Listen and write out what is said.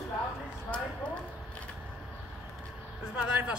Es macht einfach